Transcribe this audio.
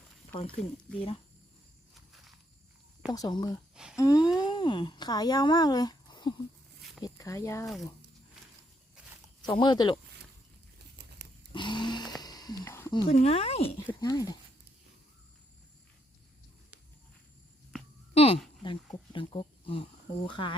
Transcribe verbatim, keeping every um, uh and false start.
ถอนขึ้นดีนะ ต้องสองมือ อืมขายาวมากเลย เห็ดขายาว สองมือตัวลูก ขึ้นง่าย ขึ้นง่ายเลย อืมดังกุกดังกุกอืม โอ้ขา